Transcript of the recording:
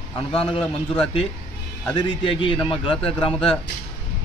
ಅನುದಾನಗಳ ಮಂಜೂರಾತಿ, ಅದೇ ರೀತಿಯಾಗಿ ನಮ್ಮ ಗಳತ ಗ್ರಾಮದ.